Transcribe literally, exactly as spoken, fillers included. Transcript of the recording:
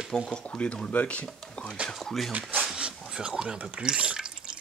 Pas encore coulé dans le bac, donc on va le faire couler un peu, on va faire couler un peu plus.